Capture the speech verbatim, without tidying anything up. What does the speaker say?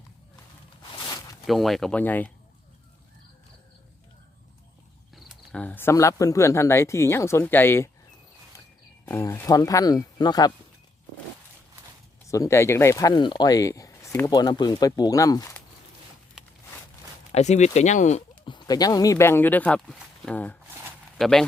จงไว้กับบ่ใหญ่ อ่าสำหรับเพื่อนๆท่านใดที่ยังสนใจ อ่าทอนพันธุ์เนาะครับ สนใจอยากได้พันธุ์อ้อยสิงคโปร์น้ำผึ้งไปปลูกน้ำ ไอชีวิตก็ยังก็ยังมีแบ่งอยู่เด้วยครับอ่า ก็แบ่ง